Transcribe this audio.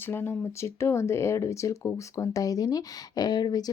ಮುಚ್ಚಿಟ್ಟು ಒಂದು 2 ವಿಜಿಲ್ ಕೂಗಿಸ್ಕೊತಾ ಇದ್ದೀನಿ. 2 ವಿಜಿಲ್.